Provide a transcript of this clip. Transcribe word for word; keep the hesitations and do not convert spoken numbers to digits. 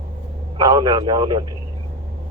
అవునండి, అవునండి.